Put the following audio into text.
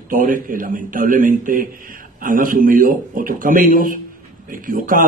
Que lamentablemente han asumido otros caminos equivocados.